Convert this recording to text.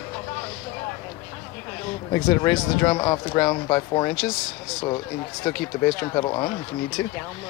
Like I said, it raises the drum off the ground by 4 inches, so you can still keep the bass drum pedal on if you need to.